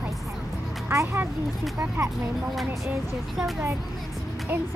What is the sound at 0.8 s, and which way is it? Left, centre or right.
Speech, right.